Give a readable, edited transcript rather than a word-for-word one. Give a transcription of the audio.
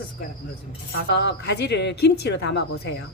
숟가락 넣어줍니다. 가지를 김치로 담아 보세요.